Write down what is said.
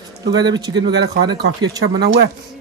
तो गाइस अभी चिकन वगैरह खाना काफ़ी अच्छा बना हुआ है।